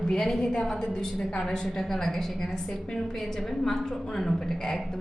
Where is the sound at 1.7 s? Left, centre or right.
Centre.